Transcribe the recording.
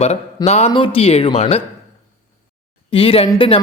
407-ഉമാണ്. ഈ രണ്ട്.